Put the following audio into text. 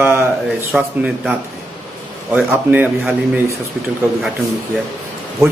स्वास्थ्य में दांत है और आपने अभी हाल ही में इस हॉस्पिटल का उद्घाटन भी किया।